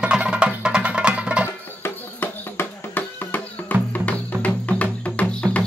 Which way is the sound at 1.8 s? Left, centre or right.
Left.